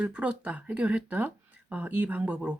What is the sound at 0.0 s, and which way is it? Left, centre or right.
Speech, right.